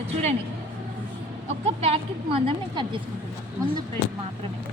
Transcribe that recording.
చూడండి, ఒక్క ప్యాకెట్ మాత్రం నేను కట్ చేసుకుంటున్నాను, ముందు ప్లేట్ మాత్రమే.